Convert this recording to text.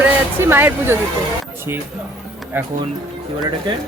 যাচ্ছি মায়ের পুজো দিতে। এখন কি বলে এটাকে?